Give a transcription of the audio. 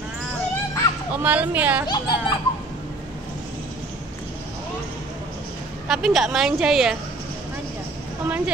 Oh, malam ya. Tapi nggak manja ya? Manja. Oh, manja.